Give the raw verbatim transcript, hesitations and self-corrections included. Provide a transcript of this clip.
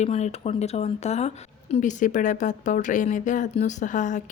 ಮಾಡಿ ಇಟ್ಕೊಂಡಿರುವಂತಹ ಬಿಸಿಬೇಳೆಬಾತ್ ಪೌಡ್ರ್ ಏನಿದೆ ಅದನ್ನು ಸಹ ಹಾಕಿ.